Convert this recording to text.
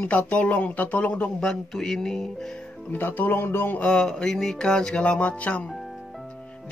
Minta tolong dong bantu ini, minta tolong dong ini kan segala macam.